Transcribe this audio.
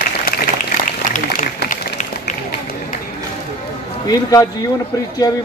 इनका जीवन परिचय भी।